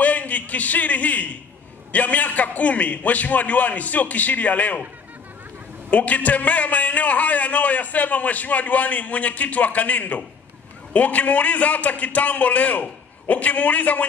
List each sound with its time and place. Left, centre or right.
0.0 s a man's voice: left
5.9 s a man's voice: left